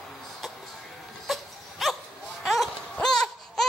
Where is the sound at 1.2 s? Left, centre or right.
Centre.